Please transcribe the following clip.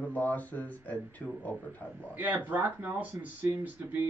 losses and 2 overtime losses. Yeah, Brock Nelson seems to be